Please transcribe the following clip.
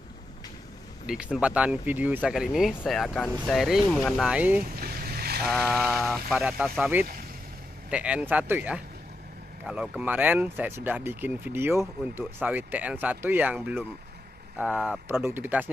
Di kesempatan video saya kali ini, saya akan sharing mengenai varietas sawit TN1 ya. Kalau kemarin saya sudah bikin video untuk sawit TN1 yang belum produktivitasnya.